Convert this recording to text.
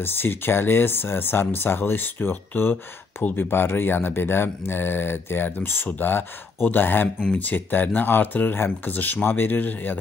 Sirkəli, sarımsaqlı, istiotlu, pul bibarı, yəni belə deyərdim suda. O da həm immunitetlərini artırır, həm qızışma verir. Yəni.